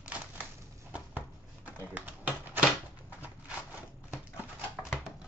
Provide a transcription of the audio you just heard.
Thank you.